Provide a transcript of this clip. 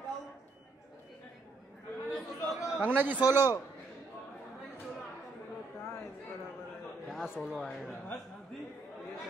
Kangana ji solo. क्या solo आएगा?